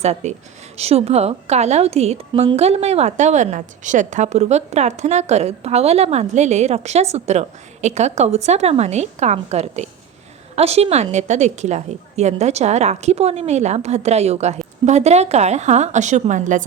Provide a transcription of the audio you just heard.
जाते. शुभ कालावधीत मंगलमय वातावरणात श्रद्धापूर्वक प्रार्थना करत भावाला बांधलेले रक्षासूत्र एका कवचाप्रमाणे काम करते, अशी मान्यता देखील आहे. यंदाच्या राखी पौर्णिमेला भद्रा योग आहे. भद्रा काळ हा अशुभ मानला जातो.